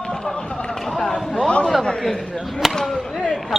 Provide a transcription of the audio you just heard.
전부 다 바뀌어주세요. 왜 다.